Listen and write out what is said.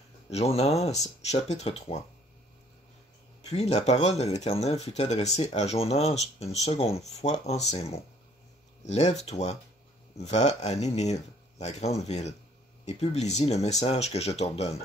Jonas, chapitre 3. Puis la parole de l'Éternel fut adressée à Jonas une seconde fois en ces mots. Lève-toi, va à Ninive, la grande ville, et publie-y le message que je t'ordonne.